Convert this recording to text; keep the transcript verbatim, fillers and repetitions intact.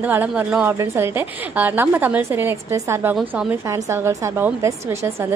வலம் வரணும் அப்படின்னு சொல்லிட்டு நம்ம தமிழ் சீரியல் எக்ஸ்பிரஸ் சார்பாகவும் சுவாமி ஃபேன்ஸ் அவர்கள் சார்பாகவும் பெஸ்ட் விஷஸ் வந்து.